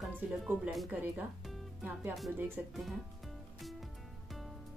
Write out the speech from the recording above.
Concealer को blend करेगा। यहाँ पे आप लोग देख सकते हैं।